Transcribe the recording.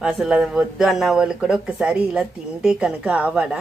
అసలు అది వద్దు అన్న వాళ్ళు కూడా ఒక్కసారి ఇలా తింటే కనుక ఆవడ.